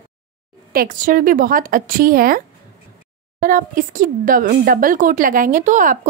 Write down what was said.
Texture भी बहुत अच्छी है। अगर आप इसकी डबल कोट लगाएंगे तो आपको।